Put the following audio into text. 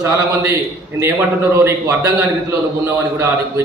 చాలామంది నిన్ను ఏమంటున్నారో నీకు అర్థం కాని రీతిలో నువ్వు ఉన్నావు అని కూడా నీకు.